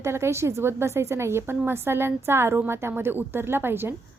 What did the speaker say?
त्याला काही शिजवत बसायचं नाही आहे, पण मसाल्यांचा आरोमा त्यामध्ये उतरला पाहिजे.